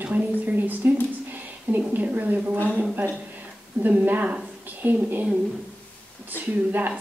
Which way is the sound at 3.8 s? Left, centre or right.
Right.